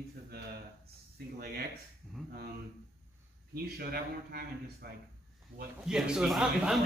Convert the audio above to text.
To the single leg X. Can you show that one more time and just like what? Yeah, so if I'm